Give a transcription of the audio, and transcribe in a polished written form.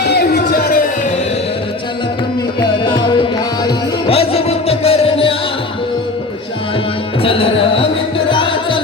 विचारे. चला तुम्ही करावे घाई. मजबूत करण्या लोकशाही. चल र मित्रा चल.